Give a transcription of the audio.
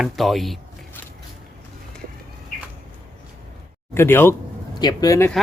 ต่ออีก ก็เดี๋ยวเก็บเลยนะครับ